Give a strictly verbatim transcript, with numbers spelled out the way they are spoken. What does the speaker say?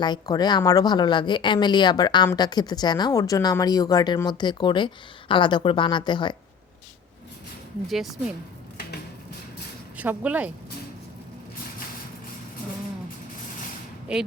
Like করে, আমারও ভালো লাগে। এমিলি আবার আমটা খেতে চায় না, ওর জন্য আমার ইয়োগার্টের মধ্যে করে আলাদা করে বানাতে হয়। জেসমিন সবগুলাই। এই।